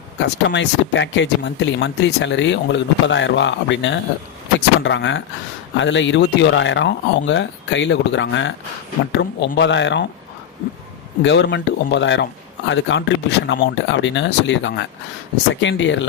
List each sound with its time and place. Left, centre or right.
0.2 s speech: left
11.2 s speech: left